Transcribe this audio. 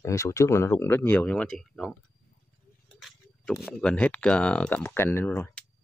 Số trước là nó rụng rất nhiều nha các anh chị. Đó, rụng gần hết cả một cành lên rồi.